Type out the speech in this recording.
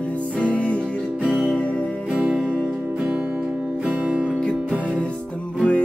Decirte, porque tú eres tan buena.